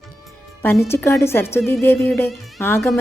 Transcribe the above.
പനച്ചിക്കാട് സരസ്വതി ദേവിയുടെ ആഗമനം.